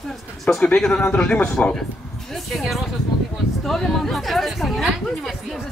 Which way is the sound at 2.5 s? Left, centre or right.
Centre.